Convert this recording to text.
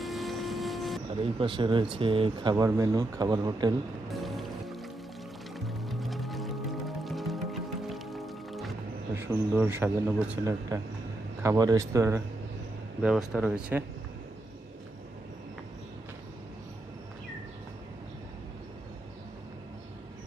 আর এই পাশে রয়েছে খাবার মেনু, খাবার হোটেল। সুন্দর সাজানো গোছানো একটা খাবার রেস্তোরাঁর ব্যবস্থা রয়েছে।